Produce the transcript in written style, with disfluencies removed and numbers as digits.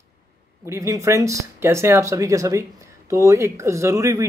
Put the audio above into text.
Good evening friends, कैसे हैं आप सभी के सभी। तो एक ज़रूरी